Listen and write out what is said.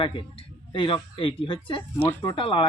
Bracket. এইটি হচ্ছে মোট total.